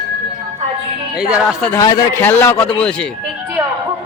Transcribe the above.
এই যে রাস্তার ধারে ধারে খেলনা কত বসেছে। একটি।